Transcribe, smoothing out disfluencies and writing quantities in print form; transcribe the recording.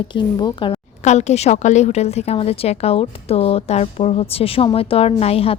কিনবো, কারণ কালকে সকালে হোটেল থেকে আমাদের চেক আউট, তো তারপর হচ্ছে সময় তো আর নাই হাতে।